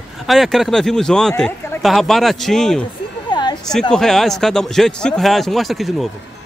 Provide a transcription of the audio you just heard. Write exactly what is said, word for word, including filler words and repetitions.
Aí aquela que nós vimos ontem, É, aquela que tava baratinho. Cinco reais. Cinco reais cada uma. Gente, cinco reais, mostra aqui de novo.